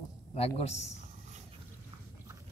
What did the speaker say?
রাগ করছ।